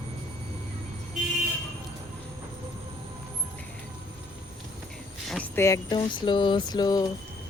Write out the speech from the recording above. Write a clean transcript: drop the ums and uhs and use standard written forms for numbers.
আস্তে, একদম slow slow.